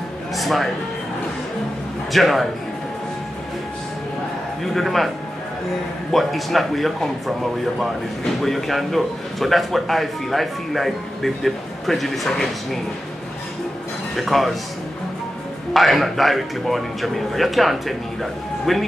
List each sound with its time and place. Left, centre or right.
0.4 s speech: centre
2.1 s a man's voice: centre
4.7 s a man's voice: centre
6.1 s a man's voice: centre
8.4 s a man's voice: centre
14.1 s a man's voice: centre
15.7 s a man's voice: centre